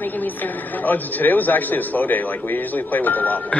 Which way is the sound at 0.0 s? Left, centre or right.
Left.